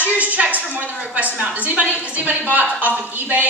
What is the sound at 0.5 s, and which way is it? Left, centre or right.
Speech, left.